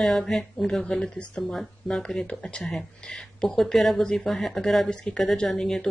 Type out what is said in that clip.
नायाब है, उनका गलत इस्तेमाल ना करें तो अच्छा है। बहुत प्यारा वजीफ़ा है, अगर आप इसकी कदर जानेंगे तो।